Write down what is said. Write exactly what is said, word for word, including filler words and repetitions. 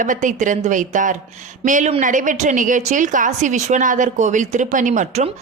மண்டபத்தை திறந்து வைத்தார். மேலும் நடைபெற்ற நிகழ்ச்சியில் காசி விஸ்வநாதர் கோவில் திருப்பணி மற்றும்.